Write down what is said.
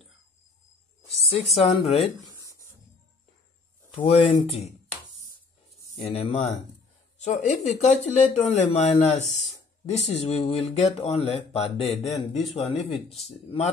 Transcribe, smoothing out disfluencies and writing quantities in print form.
620 in a month. So if we calculate only minus, this is we will get only per day. Then this one, if it's